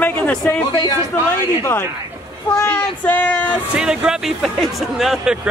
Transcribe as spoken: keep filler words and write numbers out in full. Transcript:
Making the same face as the ladybug. Francis! See the grumpy face, another